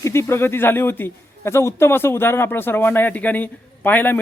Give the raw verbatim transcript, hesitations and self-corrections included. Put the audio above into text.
किती प्रगती झाली होती याचं उत्तम असं उदाहरण आपल्या सर्वांना या ठिकाणी पाहायला मिळेल.